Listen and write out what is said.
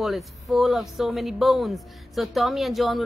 It's full of so many bones. So Tommy and John will